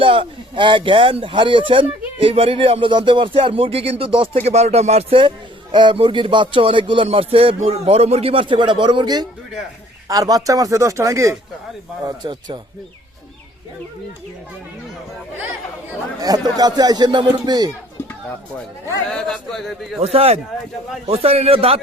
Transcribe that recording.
জ্ঞান হারিয়েছেন এই বাড়িরই আমরা জানতে পারছি। আর মুরগি কিন্তু 10 থেকে 12টা মারছে। মুরগির বাচ্চা অনেকগুলো মারছে। বড় মুরগি মারছে কয়টা? বড় মুরগি আর বাচ্চা মারছে 10টা নাকি? আচ্ছা আচ্ছা, এত কাছে আইসেন না মুরব্বী। হোসেন, হোসেন, এটা দাঁত।